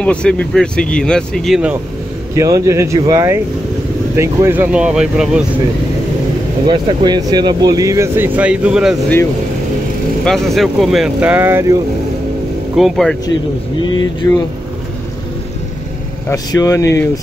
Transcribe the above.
Você me perseguir, não é seguir não, que onde a gente vai tem coisa nova aí pra você. Agora está conhecendo a Bolívia sem sair do Brasil. Faça seu comentário, compartilhe os vídeos, acione o